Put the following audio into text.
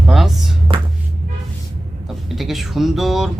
5। তারপর এটাকে সুন্দর।